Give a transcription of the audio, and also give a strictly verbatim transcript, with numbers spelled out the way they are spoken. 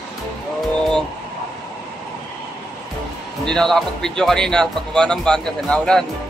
So, hindi na ako nakapag-video kanina pagbaba ng van kasi naulan.